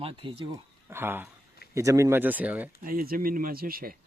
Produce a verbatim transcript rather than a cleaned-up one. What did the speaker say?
માંથી જુઓ. હા, એ જમીનમાં જશે હવે. આ એ જમીનમાં જશે.